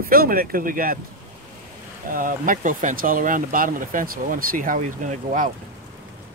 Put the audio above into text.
Filming it because we got micro fence all around the bottom of the fence, so I want to see how he's going to go out.